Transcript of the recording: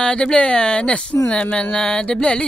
Det ble nesten, men det ble litt.